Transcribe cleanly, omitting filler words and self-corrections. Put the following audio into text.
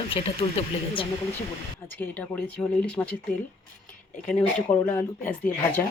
সেটা তুলতে ভুলে গেছি। রান্না করেছি বলি, আজকে এটা করেছি হলো ইলিশ মাছের তেল, এখানে হচ্ছে করলা আলু পেঁয়াজ দিয়ে ভাজা।